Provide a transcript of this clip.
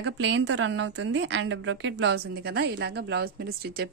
Plain తో run అవుతుంది. And brocade blouse ఉంది కదా, ఇలాగ బ్లౌజ్ మీరు స్టిచ్.